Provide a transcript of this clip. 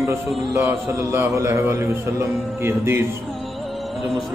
रसूलुल्लाह सल्लल्लाहु अलैहि वसल्लम की हदीस जो।